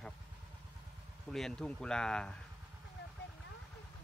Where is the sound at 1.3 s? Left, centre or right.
Centre.